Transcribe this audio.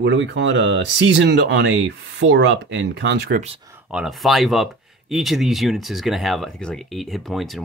What do we call it? Seasoned on a 4-up and conscripts on a 5-up. Each of these units is going to have, I think it's like 8 hit points and